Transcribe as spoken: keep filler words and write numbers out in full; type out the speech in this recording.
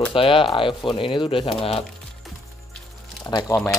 Menurut saya iPhone ini tuh udah sangat recommended.